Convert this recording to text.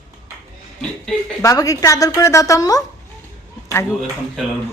বাবাকে একটু আদর করে দাও তো আম্মু। আগে ও এখন খেলার।